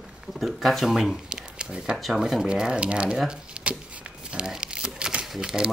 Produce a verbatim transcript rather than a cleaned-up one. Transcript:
Tự cắt cho mình, rồi cắt cho mấy thằng bé ở nhà nữa. Đấy. Thì cái món.